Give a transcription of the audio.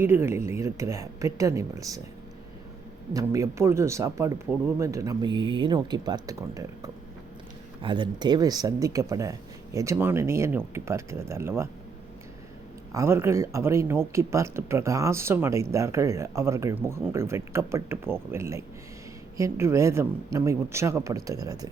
வீடுகளில் இருக்கிற bed animals நாம் எப்பொழுதும் சாப்பாடு போடுவோம் என்று நம்மையே நோக்கி பார்த்து கொண்டு இருக்கும். அதன் தேவை சந்திக்கப்பட எஜமானனையே நோக்கி பார்க்கிறது அல்லவா? அவர்கள் அவரை நோக்கி பார்த்து பிரகாசம் அடைந்தார்கள், அவர்கள் முகங்கள் வெட்கப்பட்டு போகவில்லை என்று வேதம் நம்மை உற்சாகப்படுத்துகிறது.